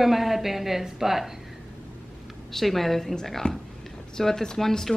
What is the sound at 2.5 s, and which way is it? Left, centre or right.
A woman's voice, centre.